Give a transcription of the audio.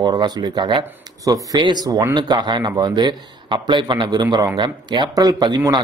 போகிறதா சொல்லியிருக்காங்க. So face 1க்காக நம்ம வந்து அப்ளை பண்ண விரும்புகிறவங்க ஏப்ரல் 13ஆம்.